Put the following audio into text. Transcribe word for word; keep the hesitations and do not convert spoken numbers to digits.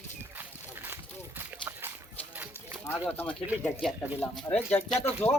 હા, જો તમે કેટલી જગ્યા તબેલામાં. અરે જગ્યા તો જો.